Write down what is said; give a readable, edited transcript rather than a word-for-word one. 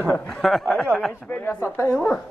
Aí, ó, a gente vê Só tem uma.